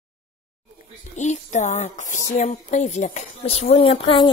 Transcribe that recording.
Итак, всем привет. Мы сегодня про